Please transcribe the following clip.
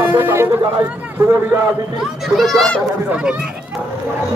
তাদেরকে জানাই শুভ বিজয়া শুভেচ্ছা অভিনন্দন।